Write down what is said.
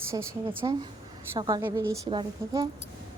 শেষ হয়ে গেছে। সকালে বেরিয়েছি বাড়ি থেকে।